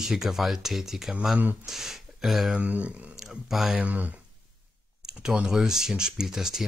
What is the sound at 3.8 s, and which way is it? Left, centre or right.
Speech, right.